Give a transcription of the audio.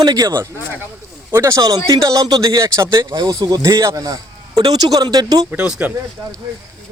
নাকি আবার ওইটা সলন, তিনটা লন তো দেখি একসাথে। ভাই উঁচু করতে দেখি না। ওটা উঁচু করেন তো একটু। ওটা উস্কান।